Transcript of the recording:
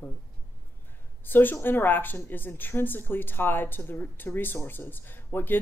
Social interaction is intrinsically tied to resources, what